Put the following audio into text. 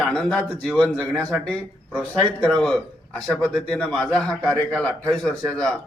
आनंदात जीवन जगण्यासाठी प्रोत्साहित करावं. अशा पद्धतीनं माझा हा कार्यकाल 28 वर्षाचा.